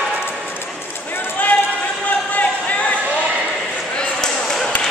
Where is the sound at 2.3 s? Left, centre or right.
Left.